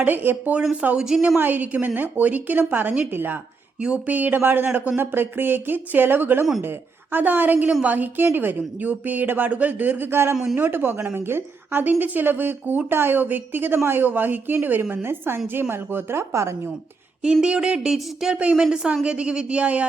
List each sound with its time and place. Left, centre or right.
0.0 s a woman's voice: right
1.0 s a sound: centre
1.4 s a man's voice: right
3.8 s a sound: centre
4.0 s a woman's voice: right
7.7 s a man's voice: centre
7.9 s a woman's voice: right
16.3 s speech: right
17.4 s a sound: centre
19.0 s a man's voice: centre